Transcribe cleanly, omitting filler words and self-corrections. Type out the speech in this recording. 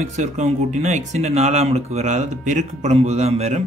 X வர்க்கம் கூட்டினா எக்ஸின் நாலாம் அடுக்கு வராது, அது பெருக்கப்படும் போது தான் வரும்.